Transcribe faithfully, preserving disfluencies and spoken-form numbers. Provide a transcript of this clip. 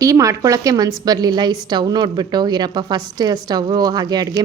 Tea ಮಾಡ್ಕೊಳ್ಳೋಕ್ಕೆ ಮನ್ಸು ಬರಲಿಲ್ಲ ಈ ಸ್ಟವ್ ನೋಡಿಬಿಟ್ಟು. ಇರಪ್ಪ, ಫಸ್ಟ್ ಸ್ಟವ್ ಹಾಗೆ ಅಡುಗೆ.